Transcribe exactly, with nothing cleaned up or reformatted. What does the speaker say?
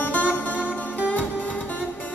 (no speech)